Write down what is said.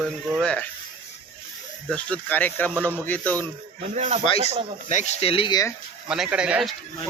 ಗೋವೆ ದಸರದ ಕಾರ್ಯಕ್ರಮನು ಮುಗೀತು boys. Next ಎಲ್ಲಿಗೆ? ಮನೆ ಕಡೆಗೆ.